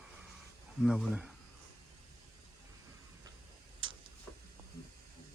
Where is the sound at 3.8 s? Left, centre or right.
Centre.